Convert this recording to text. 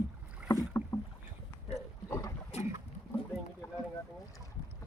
அப்படியே எங்கிட்ட எல்லாரும் காட்டுங்க.